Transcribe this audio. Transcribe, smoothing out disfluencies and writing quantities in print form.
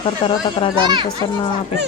ఒకరి తర్వాత ఒకరు అది అన్నప్రసన్న.